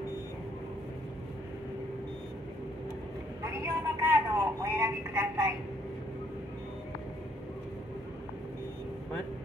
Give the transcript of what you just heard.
ご利用のカードをお選びください。 What?